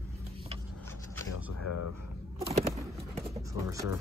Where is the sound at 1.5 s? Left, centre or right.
Left.